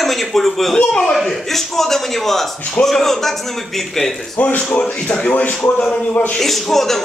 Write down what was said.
Мені полюбилися. О, молодець! І шкода мені вас, Шкода? що ви отак з ними бідкаєтесь. Ой, шкода. І так, ой, шкода мені вас. І шкода.